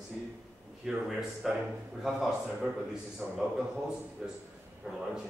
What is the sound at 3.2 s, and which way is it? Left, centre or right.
Speech, right.